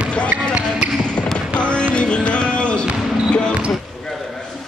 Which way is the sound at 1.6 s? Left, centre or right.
Left.